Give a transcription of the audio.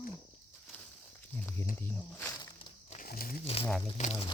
นี่บ่เห็นตีเนาะ ยากเลยจักหน่อย